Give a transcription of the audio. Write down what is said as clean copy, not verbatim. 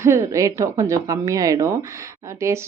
ரேட்டும் கொஞ்சம் கம்மியாயிடும். டேஸ்ட்.